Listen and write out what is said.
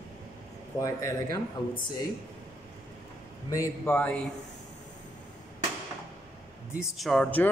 Quite elegant, I would say. Made by Discharger.